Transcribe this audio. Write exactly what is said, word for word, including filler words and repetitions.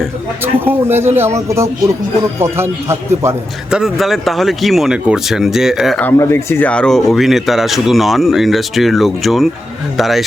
তো ন্যাচারালি আমার কোথাও ওরকম কোনো কথা থাকতে পারে। তাহলে তাহলে তাহলে কি মনে করছেন যে আহ, আমরা দেখছি যে আরও অভিনেতারা শুধু নন, ইন্ডাস্ট্রির লোকজন তারা।